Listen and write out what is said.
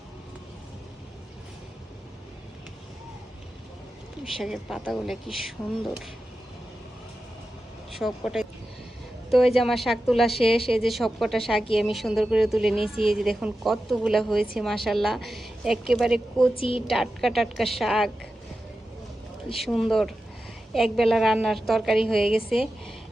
পুঁই শাকের পাতাগুলো কি সুন্দর সব কটাই। তো এই যে আমার শাক তোলা শেষ, এই যে সব কটা শাকই আমি সুন্দর করে তুলে নিয়েছি। এই যে দেখুন কতগুলো হয়েছে মাশাআল্লাহ, একেবারে কচি টাটকা টাটকা শাক, কি সুন্দর। একবেলা রান্নার তরকারি হয়ে গেছে।